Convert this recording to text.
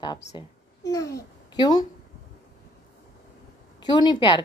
आपसे? नहीं। क्यों, क्यों नहीं प्यार?